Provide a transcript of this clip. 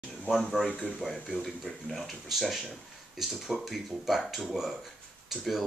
And one very good way of building Britain out of recession is to put people back to work, to build.